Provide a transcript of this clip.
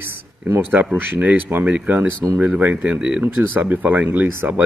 E mostrar para um chinês, para um americano, esse número ele vai entender. Não precisa saber falar inglês,